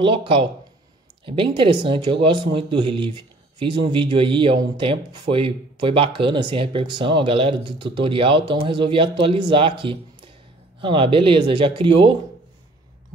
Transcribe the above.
Local. É bem interessante, eu gosto muito do Relive. Fiz um vídeo aí há um tempo, foi bacana assim a repercussão, a galera do tutorial, então resolvi atualizar aqui. Olha lá, beleza, já criou.